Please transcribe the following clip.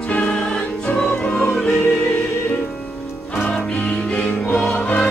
真主不离，他必领我。